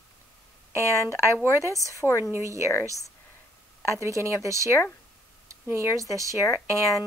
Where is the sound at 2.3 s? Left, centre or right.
Right.